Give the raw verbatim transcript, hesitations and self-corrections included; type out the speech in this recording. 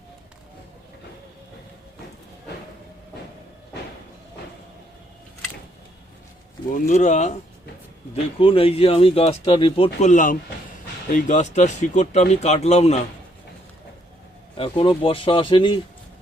বন্ধুরা দেখুন, এই যে আমি গাছটা রিপোর্ট করলাম, এই গাছটার শিকড়টা আমি কাটলাম না, এখনও বর্ষা আসেনি।